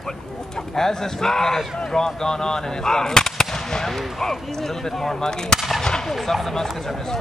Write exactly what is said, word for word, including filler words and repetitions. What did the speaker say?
As this weekend has drawn, gone on and it's got a little, a little bit more muggy, some of the muskets are.